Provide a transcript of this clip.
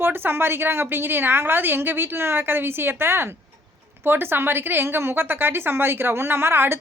போட்டு சம்பாதிக்கிறாங்க அப்படிங்கிறீ. நாங்களாவது எங்கள் வீட்டில் நடக்கிற விஷயத்த போட்டு சம்பாதிக்கிற, எங்கள் முகத்தை காட்டி சம்பாதிக்கிறோம். உன்ன மாதிரி.